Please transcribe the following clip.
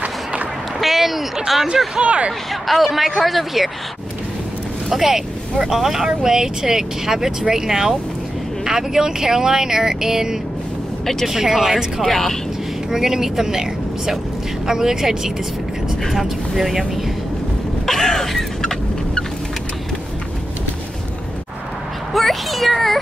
And, Which one's your car? Oh, my car's over here. Okay, we're on our way to Cabot's right now. Abigail and Caroline are in a different Caroline's car. Yeah. And we're gonna meet them there. So I'm really excited to eat this food because it sounds really yummy. We're here!